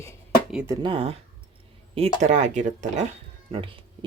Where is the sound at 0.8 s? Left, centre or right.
Right.